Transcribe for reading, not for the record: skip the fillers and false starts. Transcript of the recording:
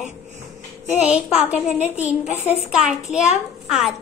तो एक पाव के मैंने 3 पीसेस काट लिया। अब